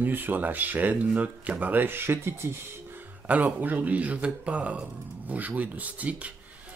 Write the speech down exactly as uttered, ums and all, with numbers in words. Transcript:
Sur la chaîne Cabaret chez Titi. Alors aujourd'hui, je vais pas vous jouer de stick.